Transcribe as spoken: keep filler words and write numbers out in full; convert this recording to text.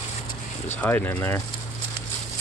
Just hiding in there.